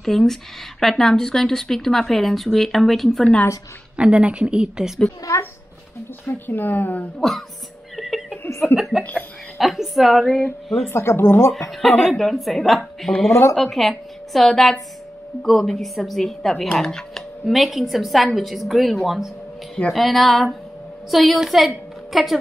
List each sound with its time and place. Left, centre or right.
0.0 s speech: centre
3.9 s speech: right
6.2 s speech: left
7.2 s speech: centre
7.9 s a sound: centre
8.5 s speech: left
9.6 s speech: centre
10.9 s speech: left
11.8 s speech: centre
13.3 s speech: left
13.6 s speech: centre
17.5 s a woman's voice: centre